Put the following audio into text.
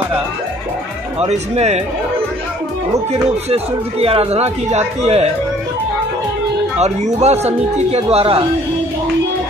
और इसमें मुख्य रूप से सूर्य की आराधना की जाती है और युवा समिति के द्वारा।